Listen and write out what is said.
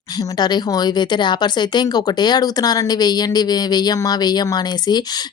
ఏమంటారు, ఇవైతే ర్యాపర్స్ అయితే ఇంకొకటే అడుగుతున్నారండి, వెయ్యండి వెయ్యమ్మా వెయ్యమ్మా అనేసి.